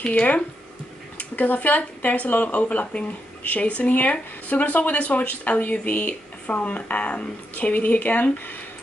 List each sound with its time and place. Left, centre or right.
0.0 s speech: left